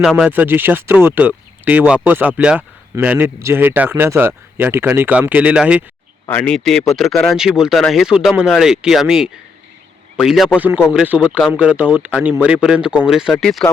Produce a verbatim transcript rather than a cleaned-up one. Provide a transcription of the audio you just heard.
नामाचं जे शस्त्र होतं ते वापस आपल्या म्यानीत जे आहे टाकण्याचा या ठिकाणी काम केलेलं आहे. आणि ते पत्रकारांशी बोलताना हे सुद्धा म्हणाले की आम्ही पहिल्यापासून काँग्रेससोबत काम करत आहोत आणि मरेपर्यंत काँग्रेससाठीच काम.